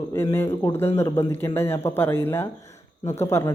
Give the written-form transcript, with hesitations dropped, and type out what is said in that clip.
എന്നെ കൂടുതൽ നിർബന്ധിക്കേണ്ട, ഞാൻ ഇപ്പോൾ പറയില്ല എന്നൊക്കെ പറഞ്ഞിട്ട്.